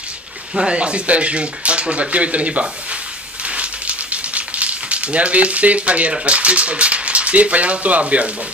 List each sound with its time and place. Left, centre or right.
0.7 s speech: right
3.4 s a sound: right
6.1 s speech: right